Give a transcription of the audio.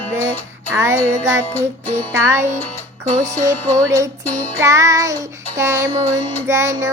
আলগা থেকে তাই খসে পড়েছি প্রায়, কেমন যেন।